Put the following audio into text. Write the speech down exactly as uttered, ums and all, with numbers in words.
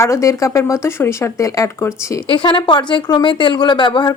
আরও দেড় কাপের মতো সরিষার তেল অ্যাড করছি। এখানে পর্যায়ক্রমে তেলগুলো ব্যবহার।